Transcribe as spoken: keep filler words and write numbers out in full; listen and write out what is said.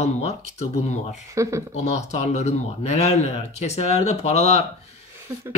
Var, kitabın var, anahtarların var. Neler neler. Keselerde paralar.